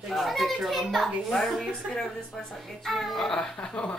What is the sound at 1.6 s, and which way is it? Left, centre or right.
Speech, centre.